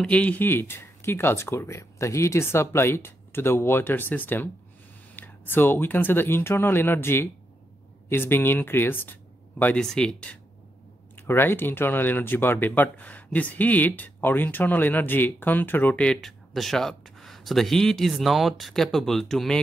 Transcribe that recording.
এই hit কি কাজ করবে? The heat is supplied to the water system, so we can say the internal energy is being increased by this heat, right? Internal energy বাড়বে, but this heat or internal energy can't rotate the shaft. So the heat is not capable to make